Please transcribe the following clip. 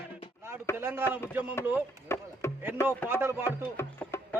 నాడు తెలంగాణ ఉద్యమంలో ఎన్నో పాటలు పాడుతూ.